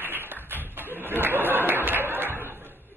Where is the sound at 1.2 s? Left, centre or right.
Right.